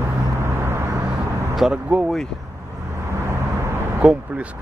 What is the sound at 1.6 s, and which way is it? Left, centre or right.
Speech, centre.